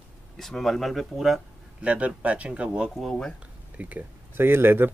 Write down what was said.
इसमें मलमल पे पूरा लेदर पैचिंग का वर्क हुआ हुआ है। ठीक है सर, ये लेदर।